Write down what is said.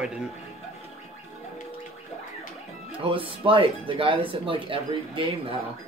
I didn't. Oh, it's Spike, the guy that's in like every game now.